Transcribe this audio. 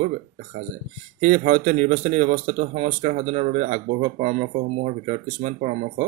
দেখা যায়। সেয়ে ভাৰতীয় নিৰ্বাচনী ব্যৱস্থাটো সংস্কাৰ সাধনৰ বাবে আগবঢ়োৱা পৰামৰ্শসমূহৰ ভিতৰত কিছুমান পৰামৰ্শ।